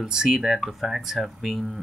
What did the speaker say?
You'll see that the facts have been